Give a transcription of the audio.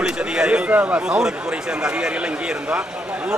Police அதிகாரிகள், போக்குவரத்து துறை சேர்ந்த அதிகாரிகள் இங்கே இருந்தோம்.